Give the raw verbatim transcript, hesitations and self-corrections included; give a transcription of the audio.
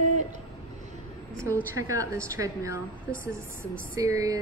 So check out this treadmill. This is some serious